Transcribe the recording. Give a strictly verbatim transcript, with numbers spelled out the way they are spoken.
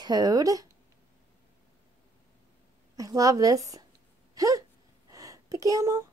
Code. I love this. The camel.